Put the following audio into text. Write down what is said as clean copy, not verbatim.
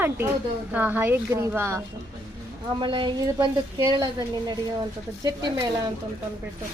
Aunty? ಹೌದು. ಹಾ, ಹಯಗ್ರೀವ. ಆಮೇಲೆ ಇದು ಬಂದು ಕೇರಳದಲ್ಲಿ ನಡೆಯುವಂಥದ್ದು ಜಟ್ಟಿ ಮೇಳ ಅಂತ ಅಂದ್ಬಿಟ್ಟು.